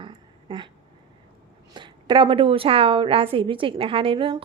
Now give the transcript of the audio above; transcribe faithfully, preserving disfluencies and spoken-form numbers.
นะ เรามาดูชาวราศีพิจิกนะคะในเรื่อง